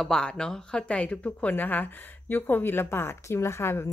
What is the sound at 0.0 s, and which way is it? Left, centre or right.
Speech, centre.